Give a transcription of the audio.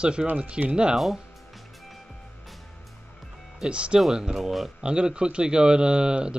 So if we run the queue now, it still isn't going to work. I'm going to quickly go and